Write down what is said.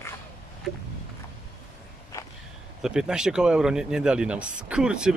Za 15 koła euro nie dali nam. Skurczy.